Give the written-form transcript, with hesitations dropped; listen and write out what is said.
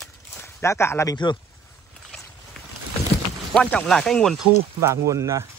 Giá cả là bình thường. Quan trọng là cái nguồn thu và nguồn.